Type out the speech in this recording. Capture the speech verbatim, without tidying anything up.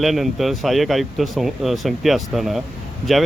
आल्यानंतर सहाय्यक आयुक्त सं संगती असताना ज्यावेळेस.